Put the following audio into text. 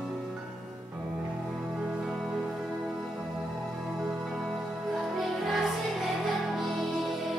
Как прекрасен этот мир.